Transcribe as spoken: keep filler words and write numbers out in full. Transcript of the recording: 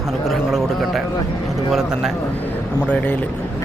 അനുഗ്രഹങ്ങൾ കൊടുക്കട്ടെ. അതുപോലെ തന്നെ നമ്മുടെ ഇടയിൽ.